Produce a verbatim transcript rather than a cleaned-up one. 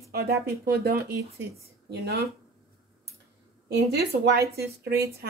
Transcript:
Other people don't eat it, you know. In this white street.